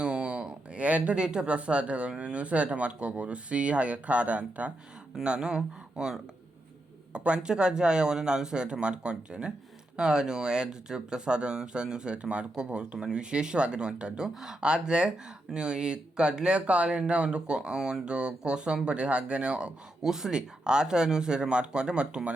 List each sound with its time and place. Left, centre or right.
0.0 s speech: right
20.0 s speech: centre